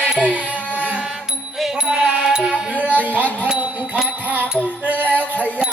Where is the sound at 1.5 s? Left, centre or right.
Centre.